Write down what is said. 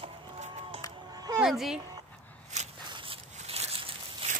Lindsay.